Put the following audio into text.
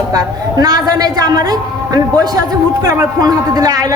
দরকার। না জানে যে আমারে, আমি বসে আছি, হুট করে আমার ফোন হাতে দিলে আই.